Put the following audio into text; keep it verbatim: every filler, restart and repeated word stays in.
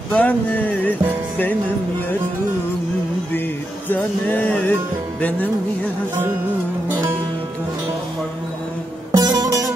Tane, benim yarım bir tane, benim yarım.